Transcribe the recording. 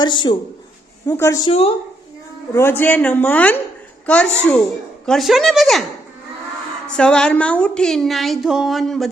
કરશું. હું કરશું? રોજે નમન કરશું. કરશો ને બધા? સવારમાં ઉઠીને નાહી ધોન.